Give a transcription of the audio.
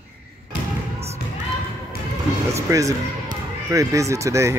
It's pretty, pretty busy today.